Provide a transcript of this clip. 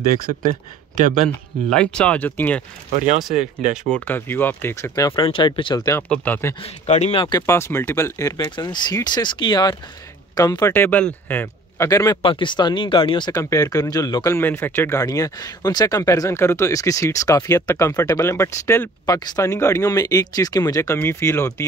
देख सकते हैं कैबिन लाइट्स आ जाती हैं और यहाँ से डैशबोर्ड का व्यू आप देख सकते हैं। फ्रंट साइड पे चलते हैं, आपको बताते हैं। गाड़ी में आपके पास मल्टीपल एयरबैग्स हैं। सीट्स इसकी यार कंफर्टेबल हैं। अगर मैं पाकिस्तानी गाड़ियों से कंपेयर करूं, जो लोकल मैन्युफैक्चर्ड गाड़ियां हैं उनसे कंपैरिजन करूं, तो इसकी सीट्स काफ़ी हद तक कंफर्टेबल हैं। बट स्टिल पाकिस्तानी गाड़ियों में एक चीज़ की मुझे कमी फील होती।